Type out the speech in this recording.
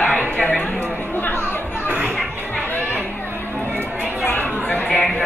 Lại Cha Bánh Hương. Tâm Trang.